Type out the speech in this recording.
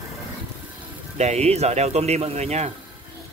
Để ý dở đều tôm đi mọi người nha.